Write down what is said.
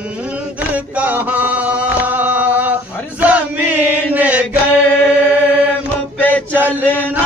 कहाँ, जमीन गर्म पे चलना।